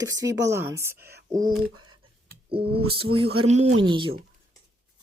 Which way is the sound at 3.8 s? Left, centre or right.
Centre.